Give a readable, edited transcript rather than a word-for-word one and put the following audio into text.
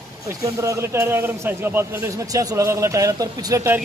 इसके अंदर अगले टायर अगर हम साइज का बात करते हैं, इसमें 6-16 का अगला टायर है और पिछले टायर।